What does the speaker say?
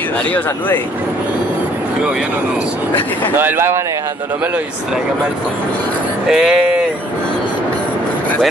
Darío, salude. Yo, bien o no. No, él va manejando, no me lo distraiga, mal.